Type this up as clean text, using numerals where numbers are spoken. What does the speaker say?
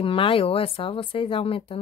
Maior, é só vocês aumentando.